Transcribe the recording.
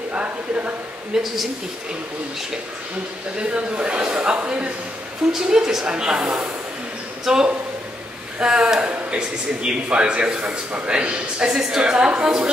Artige daran, die Menschen sind nicht im Grunde schlecht. Und wenn man so etwas verabredet, funktioniert es einfach mal. So, Es ist in jedem Fall sehr transparent. Es ist total transparent.